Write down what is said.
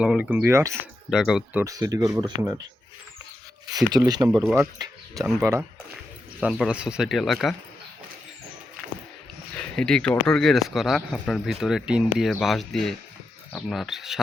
আসসালামু আলাইকুম ভিউয়ার্স, ঢাকা উত্তর সিটি কর্পোরেশনের 46 নম্বর ওয়ার্ড, চানপাড়া সোসাইটি এলাকা। এটি একটি অটোর গ্যারেজ করা, আপনার ভিতরে টিন দিয়ে বাঁশ দিয়ে আপনার।